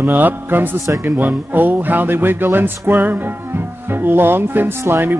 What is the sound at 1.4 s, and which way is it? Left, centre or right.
Music, right.